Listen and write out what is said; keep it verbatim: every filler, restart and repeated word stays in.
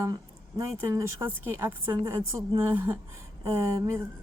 No i ten szkocki akcent cudny mnie.